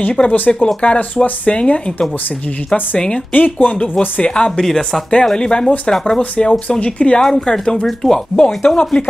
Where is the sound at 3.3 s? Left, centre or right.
Left.